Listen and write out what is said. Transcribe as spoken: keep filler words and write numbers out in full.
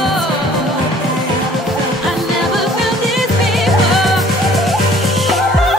I never felt this before.